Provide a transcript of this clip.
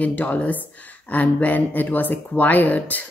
And when it was acquired